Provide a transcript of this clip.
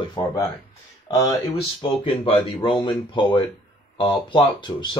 Far back. It was spoken by the Roman poet Plautus.